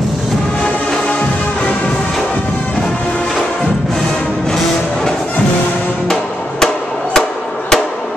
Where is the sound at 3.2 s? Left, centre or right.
Centre.